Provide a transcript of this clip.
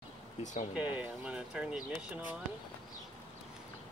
He's filming. Okay, I'm gonna turn the ignition on.